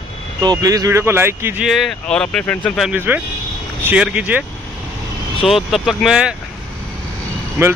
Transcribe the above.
तो please video को like कीजिए और अपने friends and families में शेयर कीजिए। सो तब तक मैं मिलता।